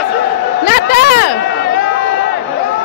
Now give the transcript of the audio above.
Natan!